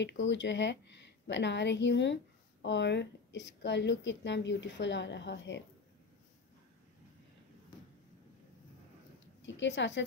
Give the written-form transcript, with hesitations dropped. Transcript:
को जो है बना रही हूँ और इसका लुक कितना ब्यूटीफुल आ रहा है। ठीक है, साथ साथ।